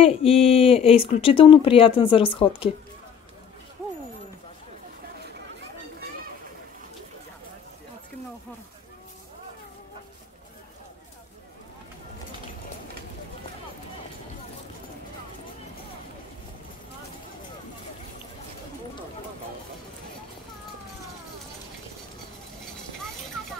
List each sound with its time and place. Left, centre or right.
0.0 s speech: left